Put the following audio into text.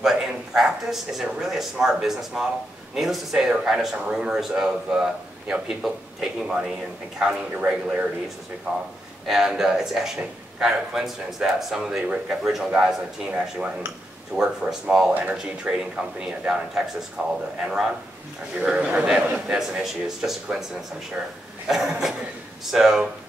But in practice, is it really a smart business model? Needless to say, there were kind of some rumors of people taking money and counting irregularities, as we call them. And it's actually kind of a coincidence that some of the original guys on the team actually went to work for a small energy trading company down in Texas called Enron. If you heard that, they had some issues. Just a coincidence, I'm sure. So.